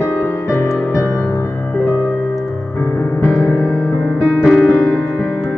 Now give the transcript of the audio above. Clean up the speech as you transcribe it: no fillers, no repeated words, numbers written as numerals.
(no speech)